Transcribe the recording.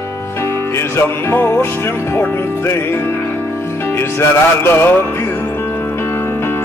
Is the most important thing is that I love you.